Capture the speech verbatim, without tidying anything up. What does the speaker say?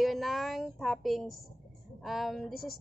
Ng toppings. Um, this is